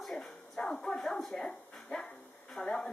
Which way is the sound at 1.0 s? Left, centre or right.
Centre.